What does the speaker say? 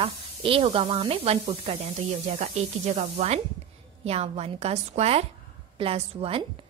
ए होगा वहाँ हमें 1 पुट कर देना, तो ये हो जाएगा ए की जगह 1, यहाँ 1 का स्क्वायर प्लस 1।